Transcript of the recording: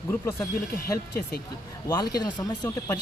గ్రూప్లో సభ్యులకి హెల్ప్ చేసేకి, వాళ్ళకి ఏదైనా సమస్య ఉంటే.